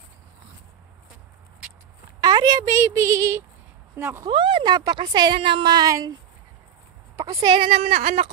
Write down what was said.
Arya, baby! Naku, napakasaya na naman. Napakasaya na naman ng anak.